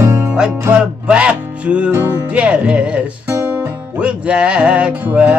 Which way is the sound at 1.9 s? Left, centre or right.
Right.